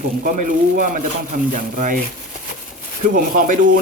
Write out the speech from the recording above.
ผมก็ไม่รู้ว่ามันจะต้องทำอย่างไร คือผมขอไปดู